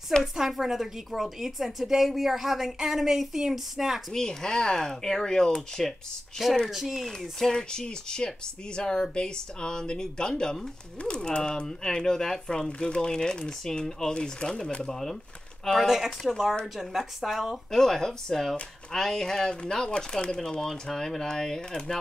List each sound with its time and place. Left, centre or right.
0.2 s a woman's voice: centre
4.1 s speech: centre
6.7 s speech: centre
7.2 s speech: centre
14.8 s speech: centre
15.9 s a woman's voice: centre
17.6 s speech: centre